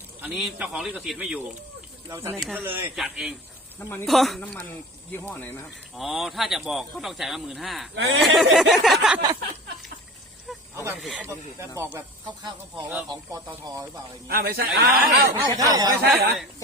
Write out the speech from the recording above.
อันนี้เจ้าของลิขสิทธิ์ไม่อยู่ เราจัดเองก็เลย จัดเอง น้ำมันนี่เป็นน้ำมันยี่ห้อไหนนะครับ อ๋อ ถ้าจะบอกก็ต้องจ่ายมา15,000 เอาแบบบอกแบบคร่าวๆก็พอว่าของปตทหรือเปล่าอะไรอย่างเงี้ย ไม่ใช่ ไม่ใช่ ไม่ใช่เหรอ